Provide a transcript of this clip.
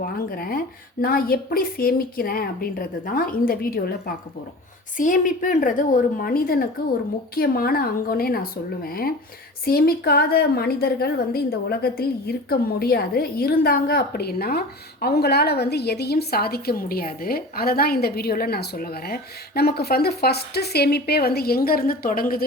வாங்குறேன், நான் எப்படி சேமிக்கிறேன் அப்படின்றது தான் இந்த வீடியோவில் பார்க்க போகிறோம். சேமிப்புன்றது ஒரு மனிதனுக்கு ஒரு முக்கியமான அங்கம்னே நான் சொல்லுவேன். சேமிக்காத மனிதர்கள் வந்து இந்த உலகத்தில் இருக்க முடியாது. இருந்தாங்க அப்படின்னா அவங்களால வந்து எதையும் சாதிக்க முடியாது. அதை தான் இந்த வீடியோவில் நான் சொல்ல வரேன். நமக்கு வந்து ஃபஸ்ட்டு சேமிப்பே வந்து எங்கேருந்து தொடங்குது?